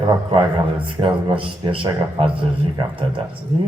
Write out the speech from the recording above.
Rok Wagarzyckiego zgłosić 1 października wtedy.